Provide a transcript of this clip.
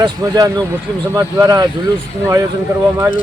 સરસ મજાનું મુસ્લિમ સમાજ દ્વારા જુલુસનું આયોજન કરવામાં આવ્યું.